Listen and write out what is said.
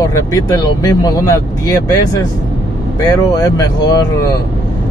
Repite lo mismo unas 10 veces, pero es mejor.